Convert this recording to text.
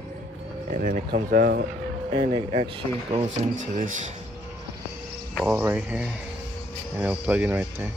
And then it comes out and it actually goes into this ball right here, and it'll plug in right there.